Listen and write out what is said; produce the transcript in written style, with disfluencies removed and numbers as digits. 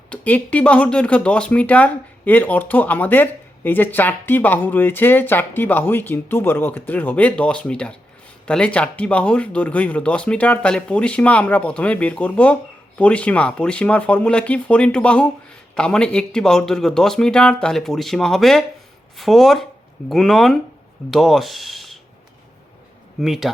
তো একটি বাহুর দৈর্ঘ্য 10 মিটার, এর অর্থ আমাদের এই যে চারটি বাহু রয়েছে, চারটি বাহুই কিন্তু বর্গক্ষেত্রের হবে 10 মিটার। তাহলে চারটি বাহুর দৈর্ঘ্যই হলো 10 মিটার। তাহলে পরিসীমা আমরা প্রথমে বের করব। পরিসীমার ফর্মুলা কি? 4 ইন্টু বাহু। তার মানে একটি বাহুর দৈর্ঘ্য 10 মিটার, তাহলে পরিসীমা হবে 4 গুণন 10 মিটার।